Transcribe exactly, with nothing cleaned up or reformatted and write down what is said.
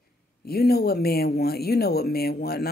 You know what men want. You know what men want. And